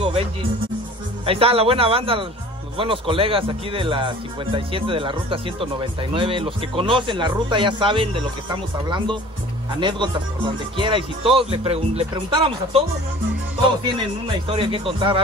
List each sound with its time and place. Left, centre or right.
0.0 s music: centre
1.2 s speech: centre
14.2 s speech: centre